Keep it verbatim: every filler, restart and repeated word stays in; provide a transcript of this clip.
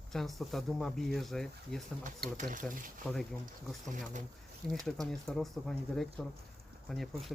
Często ta duma bije, że jestem absolwentem Collegium Gostomianum. I myślę, panie starosto, pani dyrektor, panie pośle,